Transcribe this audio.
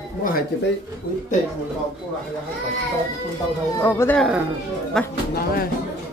Over there. Bye.